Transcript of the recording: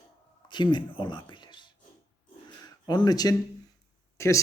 Kimin olabilir? Onun için